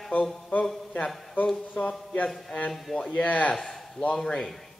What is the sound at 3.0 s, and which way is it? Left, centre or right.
Speech, left.